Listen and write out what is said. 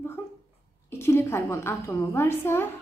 Baxın, ikili karbon atomu varsa,